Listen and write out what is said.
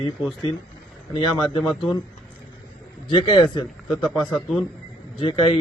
पोहोचतील आणि या माध्यमातून जे काही असेल तर तपासातून जे काही.